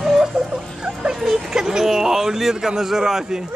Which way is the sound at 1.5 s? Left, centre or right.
Right.